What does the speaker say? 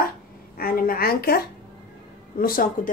Caana macaanka nusaan ku.